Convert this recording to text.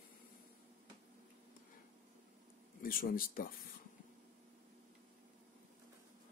This one is tough.